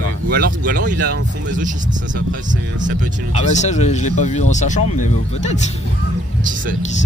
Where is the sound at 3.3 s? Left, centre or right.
Centre.